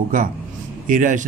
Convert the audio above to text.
होगा। एरिया।